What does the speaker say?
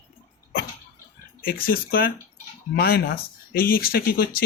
X square minus এই extra কী করছে?